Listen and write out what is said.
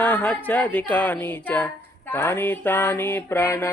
హచ్చధికాని చ తాని తాని.